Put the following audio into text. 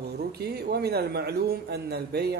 Ruki: ومن المعلوم أن البيع.